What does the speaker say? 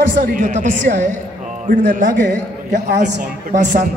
वर्षां री जो तपस्या है, बिणने लागे कि आज बा सार्थक।